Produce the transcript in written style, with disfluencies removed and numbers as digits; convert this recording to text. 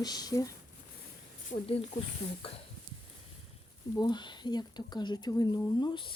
Ще один кусок. Бо, як то кажуть, винув нос.